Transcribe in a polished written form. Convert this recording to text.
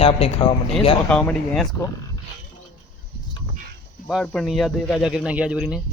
આપણે ખાવા માંડી ગયા. ખાવા માંડી ગયા હેંસકો. બાળપણની યાદ તાજા કરી નાખી આજ વરીને.